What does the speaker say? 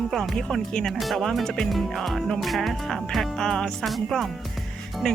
กล่องที่คนกินอะนะแต่ว่ามันจะเป็นนมแพะ3แพ็ค3กล่อง